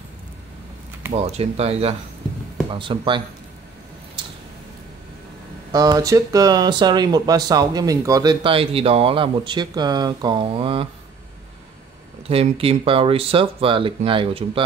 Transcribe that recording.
Bỏ trên tay ra bằng sân panh. Chiếc Series 136 cái mình có trên tay thì đó là một chiếc có thêm kim Power Reserve và lịch ngày của chúng ta.